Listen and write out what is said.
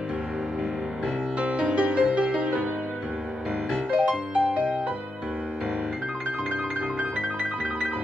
(no speech)